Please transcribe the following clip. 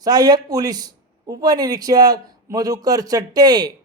सहाय्यक पोलीस उपनिरीक्षक मधुकर चट्टे.